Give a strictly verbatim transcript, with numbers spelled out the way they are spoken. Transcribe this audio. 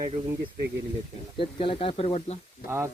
नायट्रोकिंगचे spray केलेले आहेत त्याला. त्यात त्याला काय फरक वाटला? आ,